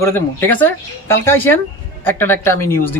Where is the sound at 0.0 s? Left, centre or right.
Centre.